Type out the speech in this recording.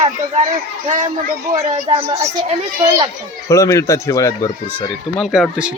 आवडतो, कारण हिवाळ्यामध्ये बोर, जांभळं असे अनेक फळ लागतात. फळं मिळतात हिवाळ्यात भरपूर सारे. तुम्हाला काय वाटतं?